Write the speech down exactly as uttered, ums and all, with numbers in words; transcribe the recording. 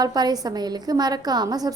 வால்பாறை சமையலுக்கு மறக்காமல்.